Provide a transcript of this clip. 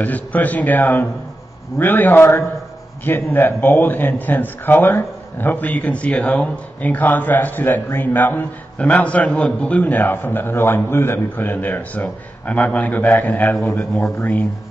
Just pushing down really hard, getting that bold, intense color, and hopefully you can see at home, in contrast to that green mountain. The mountain's starting to look blue now from the underlying blue that we put in there, so I might want to go back and add a little bit more green.